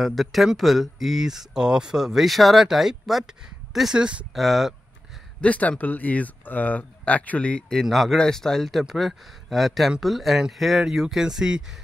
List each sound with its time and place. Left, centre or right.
0.0 s speech: centre
4.3 s speech: centre
5.4 s speech: centre
7.8 s speech: centre